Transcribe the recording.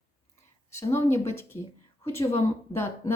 Шановні батьки, хочу вам